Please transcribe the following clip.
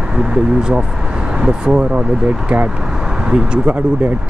with the use of the fur or the dead cat, the Jugadu dead